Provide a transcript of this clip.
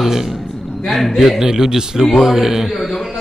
бедные люди с любой.